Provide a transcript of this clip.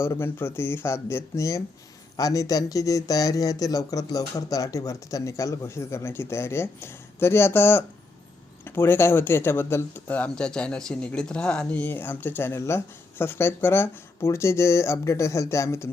Government प्रतिसाद देत नाही आहे आणि त्यांची जी तयारी आहे ते लवकरात लवकर तलाठी भरतीचा निकाल घोषित करण्याची तयारी आहे. तरी आता पुढे काय होते याच्याबद्दल आमच्या चॅनलशी निगडीत राहा आणि आमच्या चॅनलला सबस्क्राईब करा. पुढचे जे अपडेट असेल ते आम्ही तुमच्या.